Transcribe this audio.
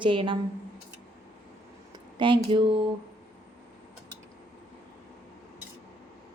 ചെയ്യണം. Thank you.